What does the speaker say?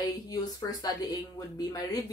I use for studying would be my review.